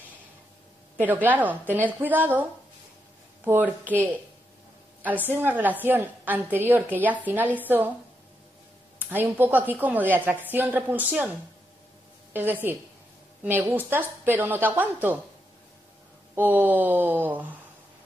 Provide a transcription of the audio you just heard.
Pero claro, tened cuidado porque al ser una relación anterior que ya finalizó, hay un poco aquí como de atracción-repulsión. Es decir, me gustas pero no te aguanto. O